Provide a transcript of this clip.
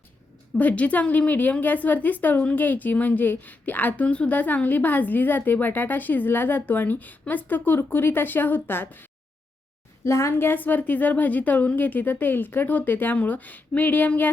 भजी चांगली मीडियम गॅसवरतीच तळून घ्यायची, म्हणजे ती आतूनसुद्धा चांगली भाजली जाते, बटाटा शिजला जातो आणि मस्त कुरकुरीत अशा होतात. लहान गॅसवरती जर भजी तळून घेतली तर तेलकट होते, त्यामुळं मीडियम गॅस.